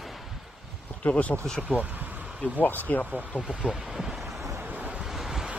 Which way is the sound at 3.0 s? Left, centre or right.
Right.